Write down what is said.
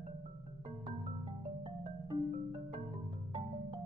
(no speech)